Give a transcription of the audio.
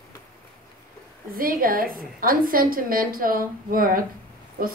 Seeger's unsentimental work was